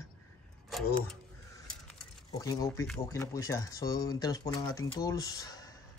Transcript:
So, okay na po siya. So, in terms po ng ating tools,